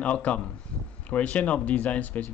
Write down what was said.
Outcome: creation of design specification.